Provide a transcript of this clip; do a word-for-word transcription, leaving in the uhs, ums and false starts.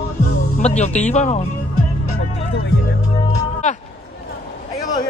Mất nhiều tí quá rồi. Một tí thôi anh em. À. Anh em ơi.